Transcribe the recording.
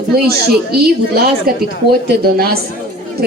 Ближче і, будь ласка, підходьте до нас.